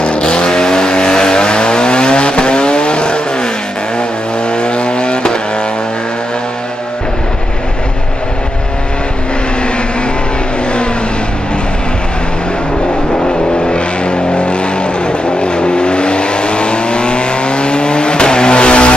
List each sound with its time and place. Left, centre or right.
0.0 s vehicle: left
4.6 s vehicle: left
13.7 s vehicle: left